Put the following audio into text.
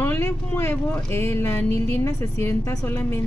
No le muevo, la anilina se sienta solamente.